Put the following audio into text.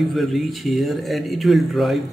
Will reach here and it will drive.